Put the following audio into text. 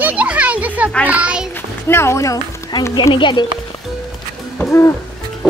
Did you hide the surprise? No, I'm gonna get it.